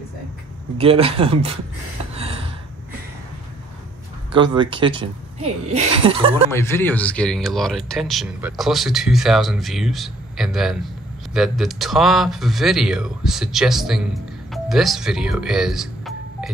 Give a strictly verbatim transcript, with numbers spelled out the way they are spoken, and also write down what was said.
Music. Get up. Go to the kitchen. Hey. So one of my videos is getting a lot of attention, but close to two thousand views, and then that the top video suggesting this video is a